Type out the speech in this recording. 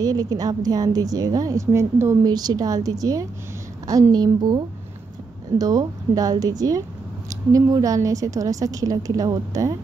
लेकिन आप ध्यान दीजिएगा। इसमें 2 मिर्च डाल दीजिए और नींबू 2 डाल दीजिए। नींबू डालने से थोड़ा सा खिला खिला होता है।